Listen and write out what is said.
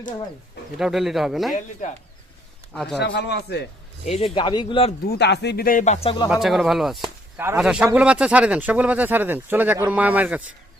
Litre ভাই। এটাও 1.5 litre হবে না? 1.5 লিটার। আচ্ছা। ভালো আছে। এই যে গাভীগুলার দুধ আছে বিধায় এই বাচ্চাগুলো বাচ্চাগুলো ভালো আছে। আচ্ছা, সবগুলো বাচ্চা ছাড়ে দেন, সবগুলো বাচ্চা ছাড়ে দেন, চলে যাক ওর মায়ের কাছে।